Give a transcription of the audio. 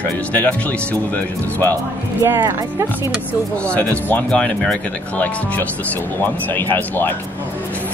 Treasures. There's actually silver versions as well. Yeah, I think I've seen the silver ones. So there's one guy in America that collects just the silver ones, and he has like